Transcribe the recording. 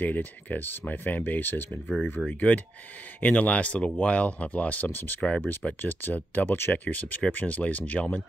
Because my fan base has been very, very good in the last little while. I've lost some subscribers, but just double check your subscriptions, ladies and gentlemen.